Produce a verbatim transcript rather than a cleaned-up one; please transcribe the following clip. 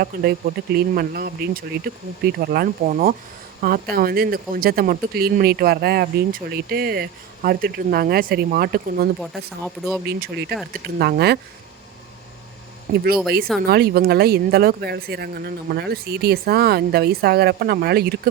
கொண்டு போய் போட்டு க்ளீன் பண்ணலாம் அப்படின்னு சொல்லிட்டு கூட்டிகிட்டு வரலான்னு போனோம். ஆத்தா வந்து இந்த கொஞ்சத்தை மட்டும் க்ளீன் பண்ணிட்டு வர்றேன் அப்படின்னு சொல்லிட்டு அறுத்துட்டு இருந்தாங்க. சரி மாட்டுக்கு கொண்டு வந்து போட்டால் சாப்பிடும் அப்படின்னு சொல்லிட்டு அறுத்துட்டு இருந்தாங்க. இவ்வளோ வயசானாலும் இவங்கெல்லாம் எந்த அளவுக்கு வேலை செய்கிறாங்கன்னா நம்மளால் சீரியஸாக இந்த வயசாகிறப்ப நம்மளால் இருக்க.